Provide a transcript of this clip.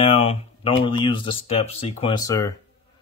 Now, don't really use the step sequencer.